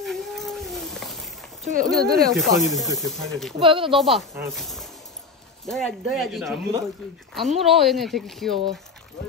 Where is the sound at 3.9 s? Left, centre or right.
Centre.